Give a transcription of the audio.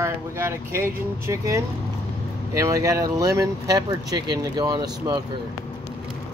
Alright, we got a Cajun chicken and we got a lemon pepper chicken to go on the smoker.